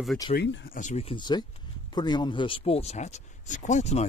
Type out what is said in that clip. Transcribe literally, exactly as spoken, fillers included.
Vitrine, as we can see, putting on her sports hat. It's quite a nice.